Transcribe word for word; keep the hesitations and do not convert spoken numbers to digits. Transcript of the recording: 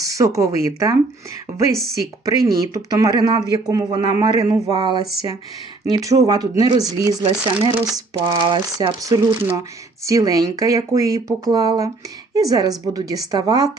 Соковита, весь сік при ній, тобто маринад, в якому вона маринувалася, нічого вона тут не розлізлася, не розпалася, абсолютно ціленька, яку я її поклала. І зараз буду діставати.